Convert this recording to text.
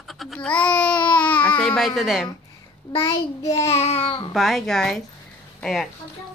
Bye. Say bye to them. Bye there. Bye, guys. Ayan.